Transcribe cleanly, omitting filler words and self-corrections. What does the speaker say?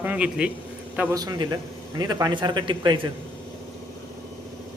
घेतली, तर बसून दिलं आणि इथं पाणी सारखं टिपकायचं.